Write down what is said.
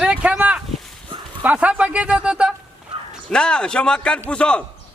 અરે ખેમા, પાછા પગે જતો તો? ના, શોમાકાન પૂછો.